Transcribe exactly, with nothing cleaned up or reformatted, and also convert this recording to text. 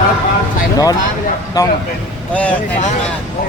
ใส่รถ รถต้อง เออใส่รถมา